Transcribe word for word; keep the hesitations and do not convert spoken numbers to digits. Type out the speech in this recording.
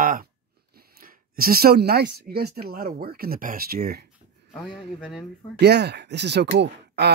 Uh, this is so nice. You guys did a lot of work in the past year. Oh, yeah, you've been in before? Yeah, this is so cool. Uh,